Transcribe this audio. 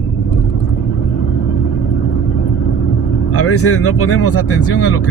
A veces no ponemos atención a lo que